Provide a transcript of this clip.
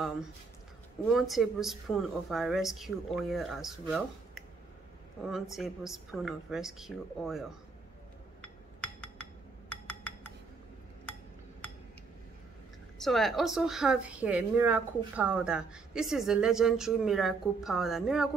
1 tablespoon of our rescue oil as well. 1 tablespoon of rescue oil. So I also have here miracle powder. This is the legendary miracle powder. Miracle